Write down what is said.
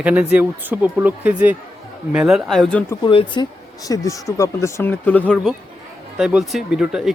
এখানে যে উৎসব উপলক্ষে যে মেলার আয়োজনটুকু রয়েছে সেই দৃশ্যটুকু আপনাদের সামনে তুলে ধরবো। তাই বলছি ভিডিওটা।